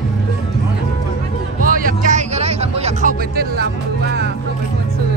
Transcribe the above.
ບໍ່ຢາກຈ່າຍກໍໄດ້ ຄັນບໍ່ຢາກເຂົ້າໄປເຕັ້ນລຳ ຫຼືວ່າເຂົ້າໄປມ່ວນຊື່